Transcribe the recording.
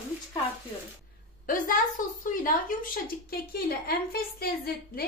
Çıkartıyorum. Özel sosuyla, yumuşacık kekiyle enfes lezzetli.